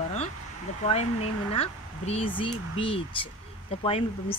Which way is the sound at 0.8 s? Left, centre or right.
Centre.